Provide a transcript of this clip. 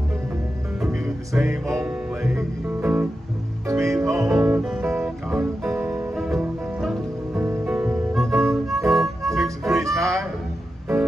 To the same old place, sweet home Chicago. 6 and 3 is 9.